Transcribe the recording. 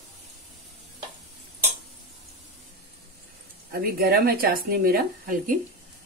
अभी गरम है चाशनी मेरा हल्की।